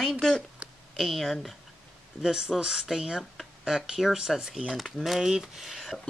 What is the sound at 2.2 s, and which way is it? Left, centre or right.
Speech, centre.